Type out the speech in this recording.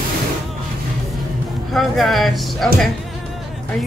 Oh gosh. Okay. Are you